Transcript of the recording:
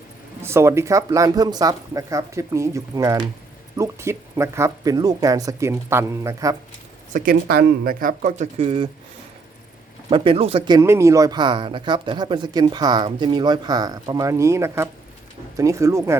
สวัสดีครับลานเพิ่มทรัพย์นะครับ คลิปนี้อยู่กับงานลูกทิศนะครับ เป็นลูกงานสเกนตันนะครับ สเกนตันนะครับก็จะคือ มันเป็นลูกสเกนไม่มีรอยผ่านะครับ แต่ถ้าเป็นสเกนผ่ามันจะมีรอยผ่าประมาณนี้นะครับ ตัวนี้คือลูกงาน